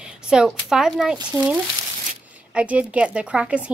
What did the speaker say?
So 5.19, I did get the Krakus